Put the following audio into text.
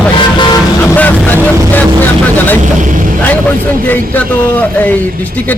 আমরা স্থানীয় বিধায়ককে আমরা জানাইতাম, তাই কইছেন যে এইটা তো এই ডিস্ট্রিক্ট।